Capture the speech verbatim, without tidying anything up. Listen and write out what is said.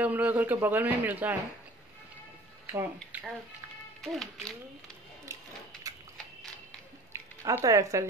हम लोग घर के बगल में ही मिलता है। हाँ, आता है अक्सर।